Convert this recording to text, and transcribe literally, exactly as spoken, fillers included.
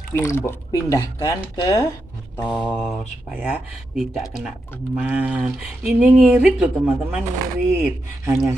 Pindahkan ke botol supaya tidak kena kuman. Ini ngirit loh teman-teman, ngirit. Hanya.